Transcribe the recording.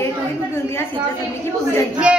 Late हो गई क्योंकि उनके यहाँ शीतला सप्तमी की पूजन। ये।